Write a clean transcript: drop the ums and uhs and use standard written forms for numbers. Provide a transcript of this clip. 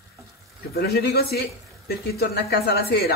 Più veloce di così, per chi torna a casa la sera.